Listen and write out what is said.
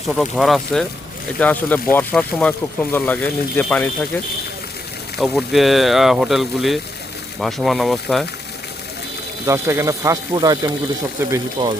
ছোট ঘর আছে। এটা আসলে বর্ষার সময় খুব সুন্দর লাগে, নিচ দিয়ে পানি থাকে, উপর দিয়ে হোটেলগুলি ভাসমান অবস্থায়। জাস্ট এখানে ফাস্ট ফুড আইটেমগুলি সবচেয়ে বেশি পাওয়া যায়।